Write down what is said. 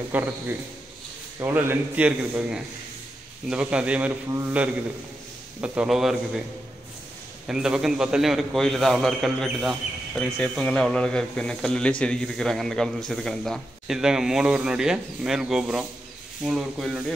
உட்கார்றதுக்கு எவ்வளோ லென்த்தியாக இருக்குது பாருங்க. இந்த பக்கம் அதே மாதிரி ஃபுல்லாக இருக்குது, ரொம்ப தொலைவாக இருக்குது. எந்த பக்கம் பார்த்தாலையும் ஒரு கோயில் தான், அவ்வளோ ஒரு கல்வெட்டு தான் பாருங்க. சிற்பங்கள்லாம் அவ்வளோ அழகாக இருக்குது. என்ன கல்லுலேயே செதுக்கி இருக்கிறாங்க, அந்த காலத்தில் செதுக்கினது தான். இதுதாங்க மூலவரனுடைய மேல் கோபுரம், மூலவர் கோயிலினுடைய.